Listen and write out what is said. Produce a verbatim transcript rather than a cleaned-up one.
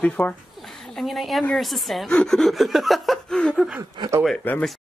Before? I mean, I am your assistant. Oh wait, that makes